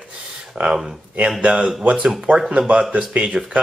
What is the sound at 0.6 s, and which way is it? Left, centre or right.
Speech, right.